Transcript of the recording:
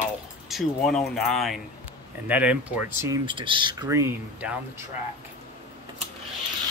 To 109, and that import seems to scream down the track.